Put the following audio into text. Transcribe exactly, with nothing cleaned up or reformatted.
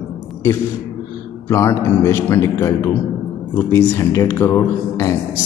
If plant investment equal to rupees hundred crore and.